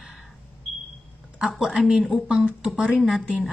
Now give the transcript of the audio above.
I mean, upang tuparin natin.